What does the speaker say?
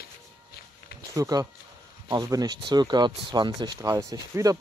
Circa. Also bin ich circa 20, 30 wieder.